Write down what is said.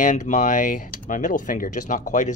And my middle finger, just not quite as